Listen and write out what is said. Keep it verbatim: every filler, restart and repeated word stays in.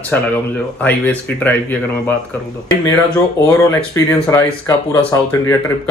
अच्छा लगा मुझे हाईवेज की ड्राइव की अगर मैं बात करूँ तो। मेरा जो ओवरऑल एक्सपीरियंस रहा इसका पूरा south India trip का।